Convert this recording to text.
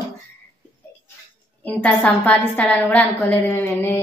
ఇంత సంపాదిస్తాడని కూడా అనుకోలేదు మేము. ఎన్ని.